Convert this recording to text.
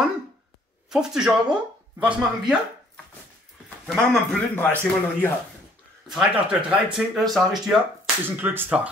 50 Euro. Was machen wir? Wir machen mal einen blöden Preis, den wir noch nie hatten. Freitag der 13., sage ich dir, ist ein Glückstag.